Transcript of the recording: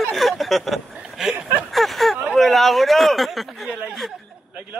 Apalah bodoh. Pergi lagi. Lagi.